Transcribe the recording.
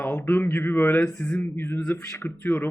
Aldığım gibi böyle sizin yüzünüze fışkırtıyorum.